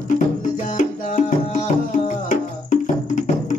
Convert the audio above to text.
भुल्ल जांदा।